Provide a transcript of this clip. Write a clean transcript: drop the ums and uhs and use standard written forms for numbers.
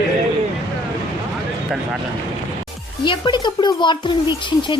ఎప్పటికప్పుడు వార్తలను వీక్షించే.